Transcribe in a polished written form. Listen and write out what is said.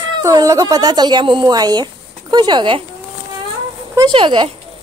तो उन लोगों को पता चल गया मुम्मू आई है, खुश हो गए, खुश हो गए।